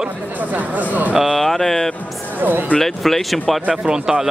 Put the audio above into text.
Are LED flash în partea frontală.